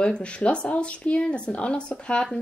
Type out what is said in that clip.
Wolkenschloss ausspielen. Das sind auch noch so Karten.